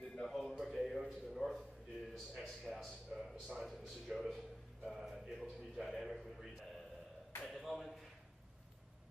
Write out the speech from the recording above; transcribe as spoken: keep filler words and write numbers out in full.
The whole A O to the north is X C A S uh, assigned to the Sujota, uh, able to be dynamically read. Uh, at the moment.